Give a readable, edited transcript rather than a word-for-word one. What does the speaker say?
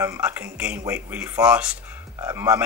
I can gain weight really fast. My